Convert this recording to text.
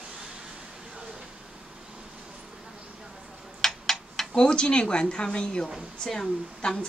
国父纪念馆他们有这样当。